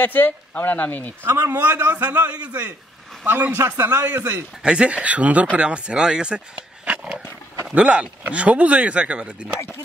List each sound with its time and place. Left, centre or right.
0.0 s speech: left
1.5 s a man's voice: right
3.5 s a man's voice: right
3.8 s a man's voice: right
4.6 s a man's voice: centre
7.7 s speech: centre